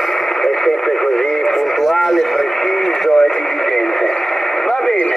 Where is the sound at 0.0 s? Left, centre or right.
Centre.